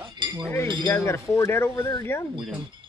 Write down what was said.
Hey, you guys got a Fordette over there again? We do.